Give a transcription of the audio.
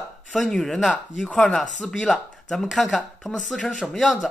疯女人呢一块呢撕逼了，咱们看看他们撕成什么样子。